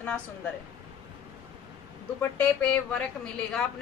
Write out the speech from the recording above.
इतना सुंदर है, दुपट्टे पे वर्क मिलेगा आपने।